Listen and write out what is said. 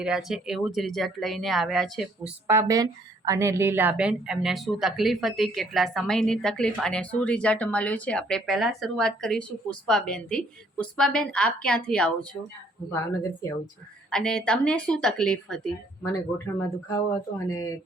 રહ્યા છે એવું જ રિઝલ્ટ લઈને આવ્યા છે પુષ્પાબેન અને લીલાબેન. એમને શું તકલીફ હતી, કેટલા સમયની તકલીફ અને શું રિઝલ્ટ મળ્યું છે, આપણે પહેલાં શરૂઆત કરીશું પુષ્પાબેનથી. પુષ્પાબેન, આપ ક્યાંથી આવો છો? હું ભાવનગરથી આવું છું. અને તમને શું તકલીફ હતી? મને ગોઠણમાં દુખાવો હતો અને